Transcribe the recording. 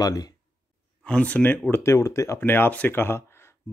ली। हंस ने उड़ते उड़ते अपने आप से कहा,